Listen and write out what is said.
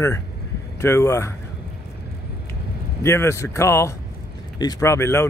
To give us a call. He's probably loading.